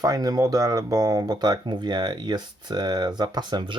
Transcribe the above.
Fajny model, bo tak jak mówię, jest zapasem w